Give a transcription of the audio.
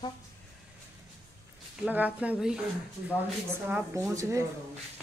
लगाते हैं भाई, साहब पहुंच गए।